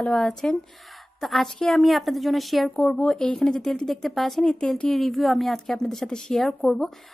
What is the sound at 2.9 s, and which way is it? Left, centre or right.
A woman's voice, centre.